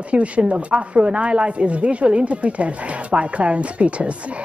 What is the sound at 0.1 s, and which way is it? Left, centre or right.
A woman's voice, right.